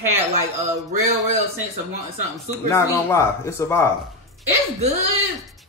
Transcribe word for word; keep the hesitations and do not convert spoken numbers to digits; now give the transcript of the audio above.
Had like a real, real sense of wanting something super sweet. Not gonna lie, it's a vibe. It's good.